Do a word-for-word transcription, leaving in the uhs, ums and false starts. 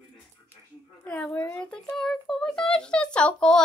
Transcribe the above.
Now we're in the dark. Oh my gosh, that's so cool.